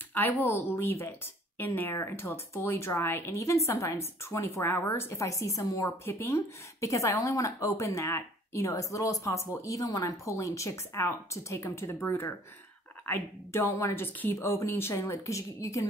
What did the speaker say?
I will leave it in there until it's fully dry, and even sometimes 24 hours if I see some more pipping, because I only want to open that, you know, as little as possible, even when I'm pulling chicks out to take them to the brooder. I don't want to just keep opening, shutting lid, because you can